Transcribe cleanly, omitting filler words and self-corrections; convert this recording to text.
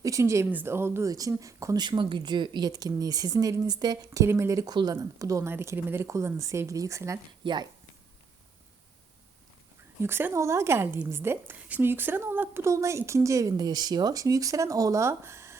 Üçüncü evinizde olduğu için konuşma gücü, yetkinliği sizin elinizde. Kelimeleri kullanın. Bu dolunayda kelimeleri kullanın sevgili yükselen yay. Yükselen oğlağa geldiğimizde, şimdi yükselen oğlak bu dolunay ikinci evinde yaşıyor. Şimdi yükselen oğlağa